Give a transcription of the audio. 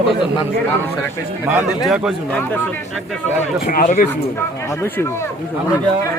মানুষ যে কয়জন আরো বেশি। আর বেশি।